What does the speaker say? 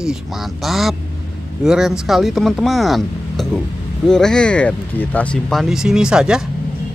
Mantap. Keren sekali teman-teman. Keren. Kita simpan di sini saja.